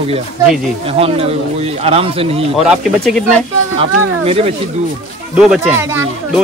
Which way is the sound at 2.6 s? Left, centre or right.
Centre.